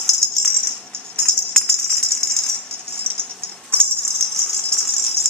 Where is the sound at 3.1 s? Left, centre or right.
Centre.